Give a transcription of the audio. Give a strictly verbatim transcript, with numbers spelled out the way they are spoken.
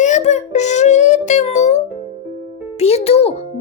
Тебе житиму. Піду.